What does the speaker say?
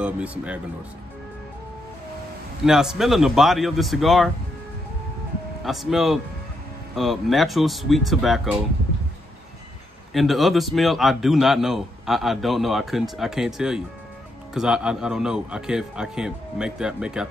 Love me some Aganorsa. Now, smelling the body of the cigar, I smell natural sweet tobacco. And the other smell, I do not know. I don't know. I can't tell you. Because I don't know. I can't make out.